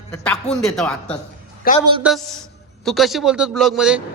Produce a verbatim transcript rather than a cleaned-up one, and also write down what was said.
टाकून देतो आत्ताच. काय बोलतस तू? कशी बोलतोस ब्लॉग मध्ये?